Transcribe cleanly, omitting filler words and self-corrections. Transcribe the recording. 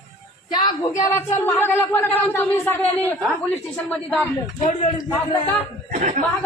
त्या घुग्याला चल महागाला पण करा. तुम्ही सगळ्यांनी पोलीस स्टेशन मध्ये दाबलं, दाबलं का? महाग.